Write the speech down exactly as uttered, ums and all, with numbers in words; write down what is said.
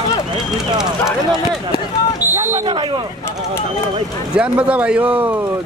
ज्यान बचा भाइ हो।